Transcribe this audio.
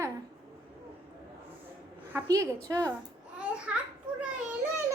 হাঁপিয়ে গেছো? হাত পুরো এলো।